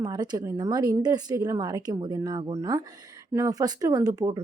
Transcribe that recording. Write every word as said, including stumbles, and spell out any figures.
நம்ம அரைச்சிக்கணும். இந்த மாதிரி இந்த ஸ்டேஜில் நம்ம அரைக்கும் போது என்ன ஆகும்னா, நம்ம ஃபஸ்ட்டு வந்து போட்டு.